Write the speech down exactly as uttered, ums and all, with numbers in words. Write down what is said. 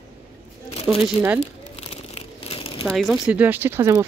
Original. Par exemple, c'est deux achetés, troisième offert.